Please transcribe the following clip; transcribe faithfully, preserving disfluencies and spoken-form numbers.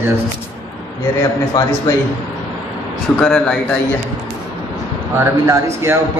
ये रहे अपने फारिस भाई, शुक्र है लाइट आई है। और अभी लारिस गया ऊपर।